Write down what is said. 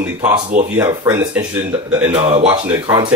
Possible. If you have a friend that's interested in watching the content.